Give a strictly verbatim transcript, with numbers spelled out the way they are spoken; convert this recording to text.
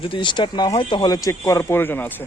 যদি স্টার্ট না হয় তাহলে চেক করার প্রয়োজন আছে।